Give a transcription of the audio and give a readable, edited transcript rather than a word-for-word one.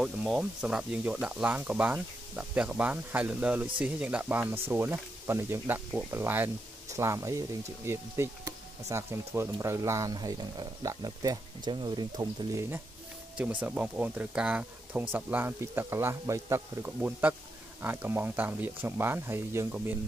ល្មមសម្រាប់យើងយកដាក់ឡានក៏បានដាក់ផ្ទះក៏បាន Highlander Lexus យើងដាក់បានមកស្រួលណាប៉ុន្តែយើងដាក់ពួកបន្លែនឆ្លាមអីរៀងចង្អៀតបន្តិចភាសាខ្ញុំធ្វើតម្រូវឡានហើយនឹងដាក់នៅផ្ទះអញ្ចឹងរៀងធំទូលាយណាជាងបើសិនបងប្អូនត្រូវការធុងសាប់ឡាន2ទឹកកន្លះ3ទឹកឬក៏4ទឹកអាចកម្មង់តាមរយៈខ្ញុំបានហើយយើងក៏មាន។